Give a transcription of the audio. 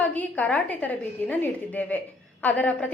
Karate ತರಬೇತಿಯನ್ನು ನೀಡುತ್ತಿದ್ದೇವೆ. ಅದರ.